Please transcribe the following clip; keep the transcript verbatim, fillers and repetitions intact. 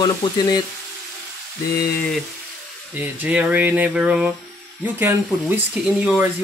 Gonna put in it the, the J R A Navy rum. You can put whiskey in yours.